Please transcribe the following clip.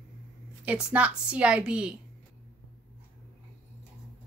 It's not CIB.